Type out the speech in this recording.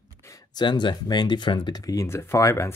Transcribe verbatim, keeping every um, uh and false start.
Then the main difference between the five and